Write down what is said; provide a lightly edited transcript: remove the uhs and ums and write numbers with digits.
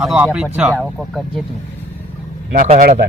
આ તો આપણી જ છે. આવો કોક કરજે તું. નાખો હેડો તાન.